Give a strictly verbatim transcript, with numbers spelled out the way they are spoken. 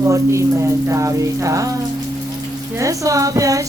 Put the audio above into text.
ဟောတိမန္တာဝေခမြတ်စွာဘုရား။